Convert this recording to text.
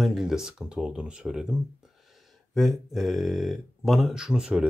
İlgili de sıkıntı olduğunu söyledim. Ve bana şunu söyledi.